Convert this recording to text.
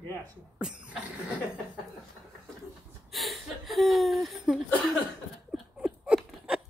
Yes.